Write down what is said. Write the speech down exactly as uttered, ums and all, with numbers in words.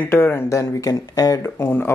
Enter, and then we can add on.